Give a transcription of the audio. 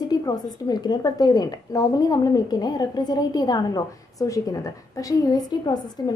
UHT processed മിൽക്കിനൊരു പ്രത്യേകതയുണ്ട്. Normally നമ്മൾ മിൽക്കിനെ refrigerate ചെയ്താണല്ലോ സൂക്ഷിക്കുന്നത്. പക്ഷേ UHT processed.